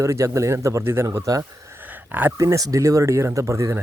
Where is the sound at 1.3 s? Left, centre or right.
Right.